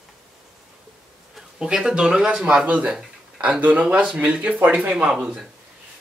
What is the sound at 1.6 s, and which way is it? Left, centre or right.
Speech, centre.